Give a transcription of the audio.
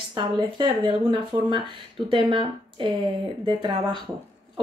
Establecer de alguna forma tu tema de trabajo.